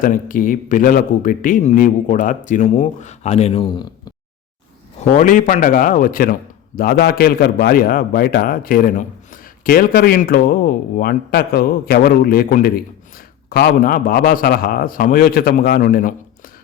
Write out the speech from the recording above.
అతనికి పిల్లలకు పెట్టి నీవు కూడా తినుము అనెను. హోళీ పండగ వచ్చెను. దాదా కేల్కర్ భార్య బయట చేరెను. కేల్కర్ ఇంట్లో వంటకు కెవరు లేకుండిరి. కావున బాబా సలహా సమయోచితముగా నుండెను.